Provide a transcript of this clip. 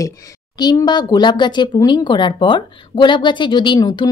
কিংবা গোলাপ গাছে প্রুনিং করার পর গোলাপ গাছে যদি নতুন